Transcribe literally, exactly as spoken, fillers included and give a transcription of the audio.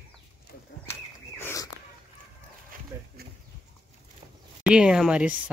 ये है हमारे।